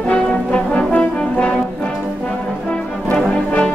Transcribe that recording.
(no speech)